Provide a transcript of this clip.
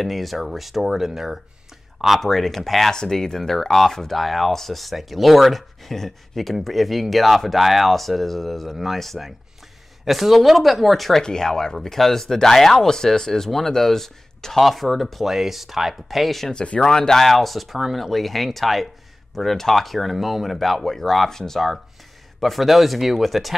Kidneys are restored in their operating capacity, then they're off of dialysis. Thank you, Lord. If you can get off of dialysis, it is a nice thing. This is a little bit more tricky, however, because the dialysis is one of those tougher to place type of patients. If you're on dialysis permanently, hang tight. We're going to talk here in a moment about what your options are. But for those of you with a